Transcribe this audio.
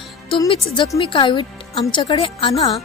तुम्हीच जखमी काळवीट आमच्याकडे आणा.